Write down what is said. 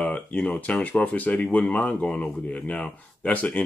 You know, Terence Crawford said he wouldn't mind going over there. Now, that's an